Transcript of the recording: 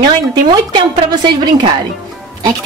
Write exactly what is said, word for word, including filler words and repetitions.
Ainda tem muito tempo pra vocês brincarem. É que